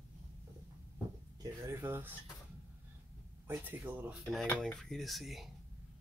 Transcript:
Get ready for this. Might take a little finagling for you to see.